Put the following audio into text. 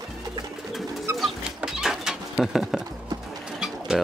They